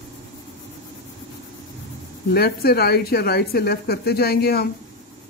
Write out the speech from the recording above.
Left से right या right से लेफ्ट करते जाएंगे हम।